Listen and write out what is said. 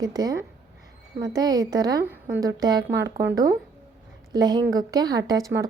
ಇದೆ. ಮತ್ತು ಈ ಥರ ಒಂದು ಟ್ಯಾಗ್ ಮಾಡಿಕೊಂಡು ಲೆಹೆಂಗಕ್ಕೆ ಅಟ್ಯಾಚ್.